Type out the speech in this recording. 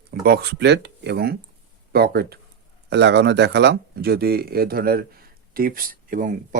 Box plate এবং pocket লাগানো দেখালাম। যদি এ ধরনের টিপস এবং